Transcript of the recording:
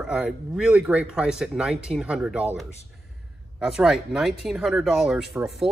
A really great price at $1,900. That's right, $1,900 for a full